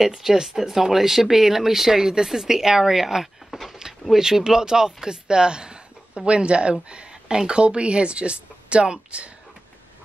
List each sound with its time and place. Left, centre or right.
0.0 s speech: centre
3.5 s a sound: centre
4.2 s speech: right